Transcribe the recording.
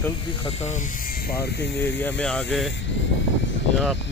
Hotel भी ख़त्म, parking area में आ गए। यहाँ।